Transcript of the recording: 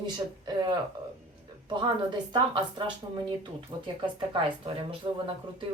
Погано десь там, а страшно мені тут. От якась така історія. Можливо, накрутили.